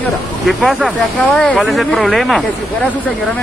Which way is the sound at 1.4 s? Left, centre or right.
Centre.